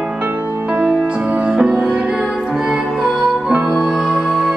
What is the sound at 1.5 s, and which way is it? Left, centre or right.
Music, centre.